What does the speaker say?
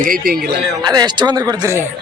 ಐತಿ ಹಿಂಗಿಲ್ಲ. ಅದೇ ಎಷ್ಟು ಬಂದ್ರೆ ಕೊಡ್ತೀರಿ?